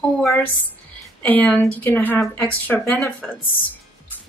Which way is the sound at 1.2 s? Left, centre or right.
Centre.